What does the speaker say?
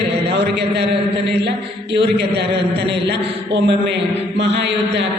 ಅವ್ರು ಗೆದ್ದಾರು ಅಂತಲೂ ಇಲ್ಲ, ಇವ್ರು ಗೆದ್ದಾರು ಅಂತಲೂ ಇಲ್ಲ. ಒಮ್ಮೊಮ್ಮೆ ಮಹಾಯುದ್ಧ.